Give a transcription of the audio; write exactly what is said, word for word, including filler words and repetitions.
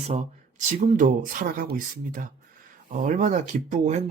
지금도 살아가고 있습니다. 어, 얼마나 기쁘고 행복.